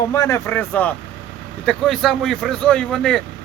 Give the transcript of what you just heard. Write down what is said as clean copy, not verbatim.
У мене фреза. І такою самою фрезою вони.